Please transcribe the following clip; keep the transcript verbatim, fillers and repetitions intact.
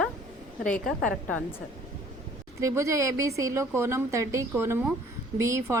రేఖ correct answer. త్రిభుజ ఏబిసిలో కోణం thirty, కోణము B.